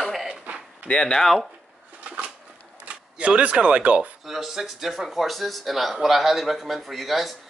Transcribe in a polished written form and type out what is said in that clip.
Yeah, now. Yeah. So it is kind of like golf. So there are 6 different courses, and what I highly recommend for you guys